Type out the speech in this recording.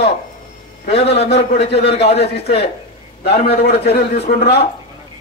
పేదలందరికీ కూడా ఇచ్చేదానికి ఆదేశిస్తే దాని మీద కూడా చర్యలు తీసుకుంటున్నాం.